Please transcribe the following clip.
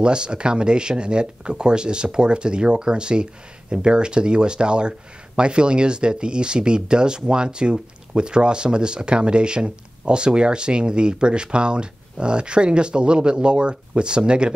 Less accommodation, and that, of course, is supportive to the euro currency and bearish to the US dollar. My feeling is that the ECB does want to withdraw some of this accommodation. Also, we are seeing the British pound trading just a little bit lower with some negative